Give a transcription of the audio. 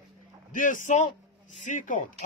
250.